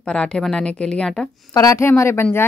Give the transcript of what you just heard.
पराठे बनाने के लिए आटा। पराठे हमारे बन जाए।